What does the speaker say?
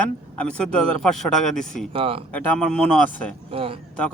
আমি 14,500 টাকা দিছি। হ্যাঁ। এটা আমার মনে আছে। হ্যাঁ। তখন।